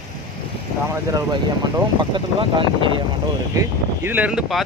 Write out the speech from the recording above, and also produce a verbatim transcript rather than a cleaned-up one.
காமராஜர் ஐயா மண்டபம் பக்கத்தில் தான் காந்தி ஐயா மண்டபம் இருக்குது. இதிலேருந்து பார்த்து.